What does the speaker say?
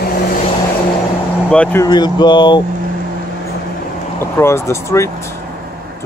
But we will go across the street.